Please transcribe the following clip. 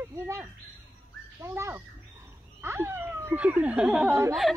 Nhi răng. Răng đâu? À.